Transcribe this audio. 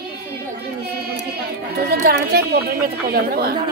तू तो जाना चाहिए कोटर में तो को जाना।